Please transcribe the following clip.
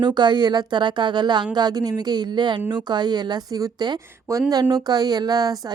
ಹಣ್ಣು ಕಾಯಿ ಎಲ್ಲ ತರಕ್ಕಾಗಲ್ಲ, ಹಂಗಾಗಿ ನಿಮಗೆ ಇಲ್ಲೇ ಹಣ್ಣು ಕಾಯಿ ಎಲ್ಲ ಸಿಗುತ್ತೆ. ಒಂದು ಹಣ್ಣು ಕಾಯಿ ಎಲ್ಲ.